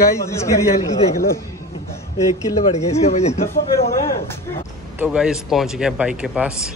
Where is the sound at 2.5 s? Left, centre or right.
Left.